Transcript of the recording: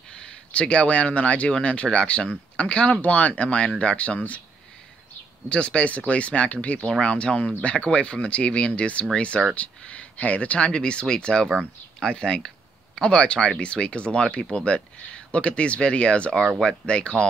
to go in, and then I do an introduction. I'm kind of blunt in my introductions. Just basically smacking people around, telling them to back away from the TV and do some research. Hey, the time to be sweet's over, I think. Although I try to be sweet, because a lot of people that look at these videos are what they call